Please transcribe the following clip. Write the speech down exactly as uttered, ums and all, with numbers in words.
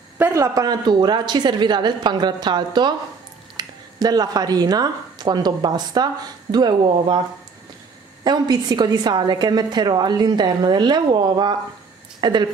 Per la panatura ci servirà del pangrattato, della farina, quanto basta, due uova e un pizzico di sale che metterò all'interno delle uova e del